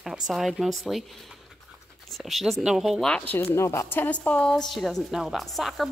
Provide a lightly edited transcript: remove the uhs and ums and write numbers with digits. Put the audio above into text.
outside mostly. So she doesn't know a whole lot. She doesn't know about tennis balls. She doesn't know about soccer